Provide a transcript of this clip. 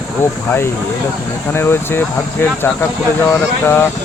ও ভাই, এই দেখুন এখানে রয়েছে ভাগ্যের চাকা খুলে যাওয়ার একটা।